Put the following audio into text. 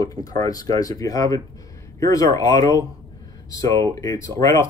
Looking cards, guys. If you haven't, here's our auto. So it's right off.